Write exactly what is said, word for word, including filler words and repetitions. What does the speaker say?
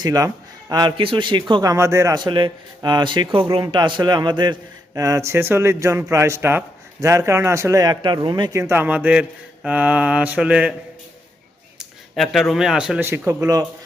ছিলাম। আর কিছু শিক্ষক আমাদের আসলে আহ, শিক্ষক রুমটা আসলে আমাদের ছেচল্লিশ জন প্রায় স্টাফ, যার কারণে আসলে একটা রুমে কিন্তু আমাদের আহ, আসলে একটা রুমে আসলে শিক্ষকগুলো।